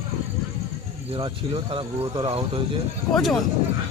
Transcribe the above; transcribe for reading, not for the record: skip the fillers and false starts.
যারা ছিল তারা গুরুতর আহত হয়েছে। কজন?